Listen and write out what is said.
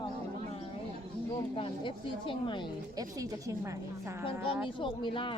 ผลไม้ร่วมกัน FC เชียงใหม่ FC จากเชียงใหม่สา เพื่อนก็มีโชคมีลาภ